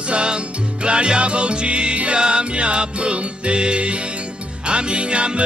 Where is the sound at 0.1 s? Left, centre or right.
Right.